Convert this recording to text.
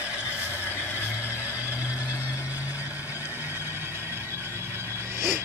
(no speech)